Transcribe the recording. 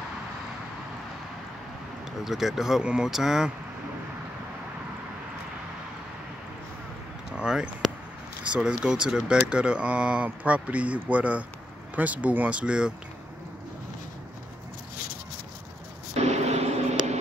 Let's look at the hut one more time. All right, so let's go to the back of the property where the principal once lived.